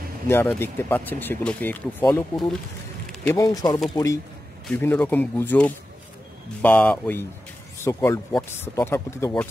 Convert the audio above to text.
আপনারা দেখতে পাচ্ছেন সেগুলোকে একটু ফলো করুন এবং সর্বোপরি বিভিন্ন রকম গুজব বা ওই সোকল্ড তথাকথিত।